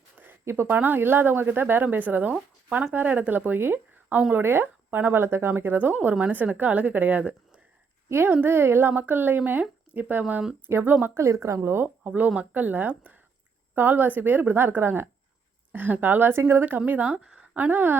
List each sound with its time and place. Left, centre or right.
0.2 s speech: right
10.7 s a woman's voice: right
11.2 s a woman's voice: right
12.4 s speech: right
16.3 s a woman's voice: right
16.6 s speech: right
17.2 s a sound: centre
17.5 s speech: right